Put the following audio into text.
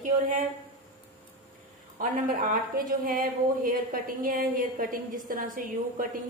है। और नंबर 8 पे जो है वो हेयर कटिंग है। हेयर कटिंग जिस तरह से you cutting.